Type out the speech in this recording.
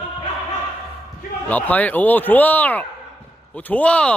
라파엘, 오, 좋아! 오, 좋아!